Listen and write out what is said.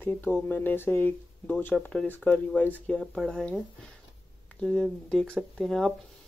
थी, तो मैंने इसे एक दो चैप्टर इसका रिवाइज़ किया है, पढ़ा है, तो ये देख सकते हैं आप।